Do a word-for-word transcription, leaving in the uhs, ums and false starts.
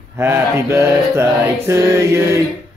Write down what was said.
Happy birthday to you.